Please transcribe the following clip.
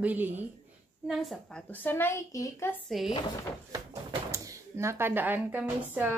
Bili ng sapatos sa Nike kasi nakadaan kami sa